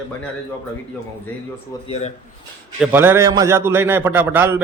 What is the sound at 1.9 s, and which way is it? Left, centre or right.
Speech, left.